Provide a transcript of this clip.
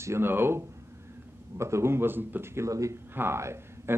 You know, but the room wasn't particularly high.